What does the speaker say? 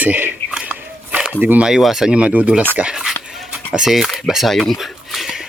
Kasi hindi mo maiwasan yung madudulas ka. Kasi basa yung